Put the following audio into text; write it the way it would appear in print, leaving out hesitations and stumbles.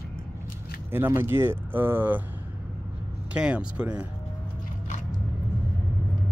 And I'm gonna get cams put in.